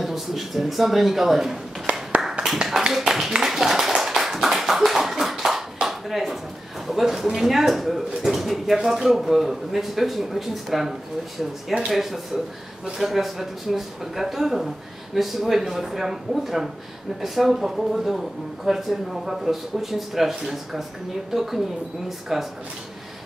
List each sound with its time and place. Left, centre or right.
0.0 s speech: centre
2.2 s tap: centre
2.9 s speech: centre
3.4 s clapping: centre
5.9 s a sound: centre
6.9 s speech: centre